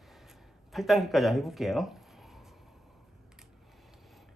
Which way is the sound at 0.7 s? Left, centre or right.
Centre.